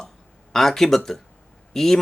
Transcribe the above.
ആഖിബത്ത് ഈ.